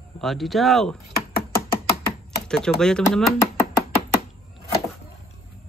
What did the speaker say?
Wadidaw. Kita coba ya teman-teman.